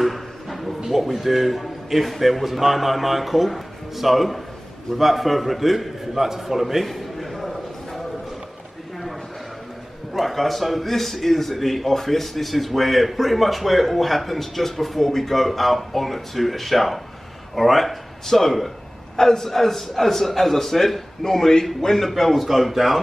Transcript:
Of what we do if there was a 999 call. So without further ado, if you'd like to follow me. Right guys, so this is the office. This is where pretty much where it all happens just before we go out onto a shout. All right, so as I said, normally when the bells go down,